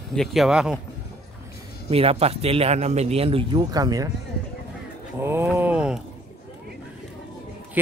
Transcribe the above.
De aquí abajo. Mira, pasteles andan vendiendo y yuca, mira. Oh.